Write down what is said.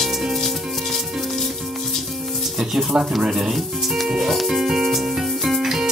Get your flag ready.